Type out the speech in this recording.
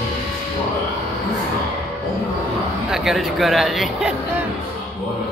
A cara de coragem.